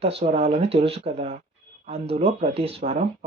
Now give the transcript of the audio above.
స్వరాలని తెలుసు కదా! అందులో ప్రతి స్వరం.